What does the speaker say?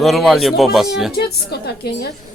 Normalnie bobas, nie? Dziecko takie, nie?